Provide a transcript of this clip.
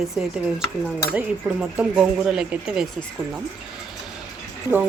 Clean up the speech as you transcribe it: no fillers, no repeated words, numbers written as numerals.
వేసి అయితే వేయించుకున్నాం కదా. ఇప్పుడు మొత్తం గోంగూరలోకి అయితే వేసేసుకుందాం.